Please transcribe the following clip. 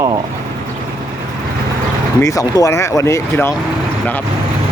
มี 2 ตัวนะฮะวันนี้พี่น้องนะครับ